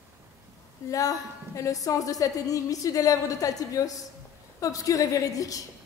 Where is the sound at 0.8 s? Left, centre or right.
Left.